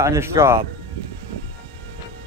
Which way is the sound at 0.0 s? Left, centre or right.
Centre.